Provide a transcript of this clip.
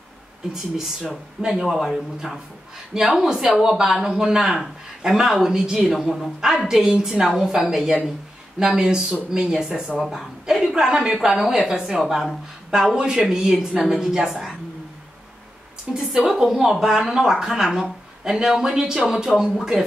Nti mesrɛ wo, mɛnyɛ w'aware mu tamfo. Nea wohu sɛ ɛwɔ ɔbaa no ho no a ɛmaa w'ani gyee ne ho no, adɛn nti na womfa mmɛyɛ me na me nso menyɛ sɛ ɔbaa no? Ebi koraa na me koraa me ho yɛ fɛ sen ɔbaa no, ba wonhwɛ me yie nti na magyigya saa. Nti sɛ woekɔhu ɔbaa no na waka n'ano, ɛnnɛ ɔmo ani akyi a ɔmo to a ɔmo bu kaa.